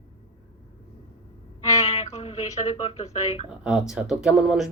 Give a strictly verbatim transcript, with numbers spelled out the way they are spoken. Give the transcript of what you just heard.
হ্যাঁ, এখন বিয়ে শাদী করতে চাই। আচ্ছা, তো কেমন মানুষ?